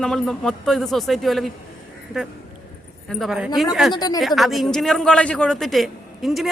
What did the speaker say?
നമ്മൾ മൊത്തം ഇത് സൊസൈറ്റി പോലെ എന്താ പറയുക, അത് എഞ്ചിനീയറിംഗ് കോളേജ് കൊടുത്തിട്ട്.